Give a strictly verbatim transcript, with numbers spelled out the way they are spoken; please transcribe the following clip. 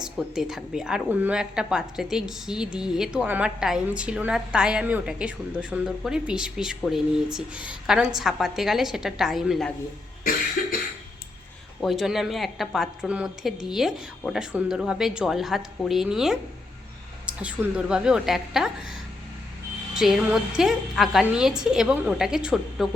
করতে থাকবে। আর অন্য একটা পাত্রেতে ঘি দিয়ে, তো আমার টাইম ছিল না, তাই আমি ওটাকে সুন্দর সুন্দর করে পিস পিস করে নিয়েছি, কারণ ছাপাতে গেলে সেটা টাইম লাগে। ওই জন্যে আমি একটা পাত্রর মধ্যে দিয়ে ওটা সুন্দরভাবে জল হাত করে নিয়ে সুন্দরভাবে ওটা একটা ট্রের মধ্যে আকার নিয়েছি এবং ওটাকে ছোট্ট।